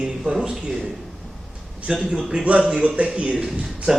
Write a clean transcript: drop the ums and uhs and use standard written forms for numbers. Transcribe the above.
По-русски все-таки вот приглаженные вот такие.